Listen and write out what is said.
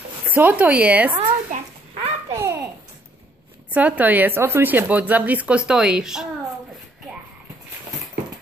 Co to jest? Oh, that's happened. Co to jest? Odsuń się, bo za blisko stoisz. Oh my God.